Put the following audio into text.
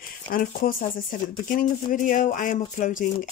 And of course, as I said at the beginning of the video, I am uploading